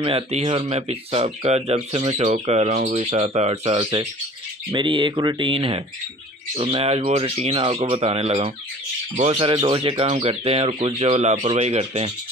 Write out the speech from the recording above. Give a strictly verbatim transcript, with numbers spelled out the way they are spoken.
में आती है और मैं पेशाब का जब से मैं शौक़ कर रहा हूँ कोई सात आठ साल से, मेरी एक रूटीन है, तो मैं आज वो रूटीन आपको बताने लगा हूँ। बहुत सारे दोस्त ये काम करते हैं और कुछ जो लापरवाही करते हैं।